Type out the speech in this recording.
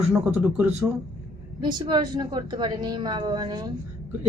পড়াশোনা কতটুকু করেছো? বেশি পড়াশোনা করতে পারিনি, মা বাবা নেই।